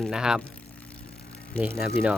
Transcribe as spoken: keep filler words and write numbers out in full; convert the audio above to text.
นะครับ นี่นะพี่น้อง